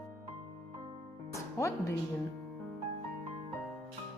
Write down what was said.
1.